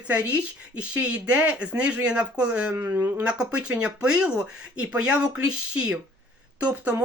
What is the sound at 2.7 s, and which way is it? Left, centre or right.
Speech, right.